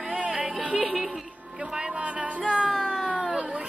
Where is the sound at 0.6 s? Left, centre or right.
Right.